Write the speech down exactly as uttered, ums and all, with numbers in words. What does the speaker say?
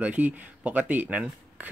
โดยที่ปกตินั้น